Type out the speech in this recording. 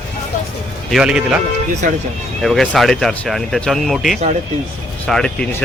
ही वाली कितीला? ही 450. हे बघा, 450. आणि त्याच्याहून मोठी? 350. 350.